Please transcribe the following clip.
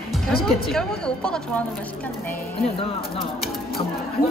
맛있겠지? 결국에 오빠가 좋아하는 걸 시켰네. 아니야, 나.